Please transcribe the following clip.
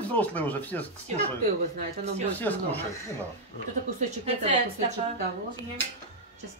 Взрослые уже, все скушают. Кто его знает, оно больше Все много. скушают. Не надо. Кто-то кусочек этого, That's it, Stefan. кусочек того. Do you hear me? Just.